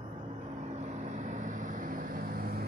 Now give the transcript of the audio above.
(no speech)